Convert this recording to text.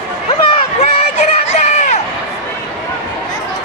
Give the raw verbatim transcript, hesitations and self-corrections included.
Come on, Greg, get up there!